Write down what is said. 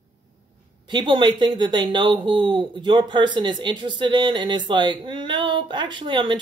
People may think that they know who your person is interested in, and it's like, nope, actually I'm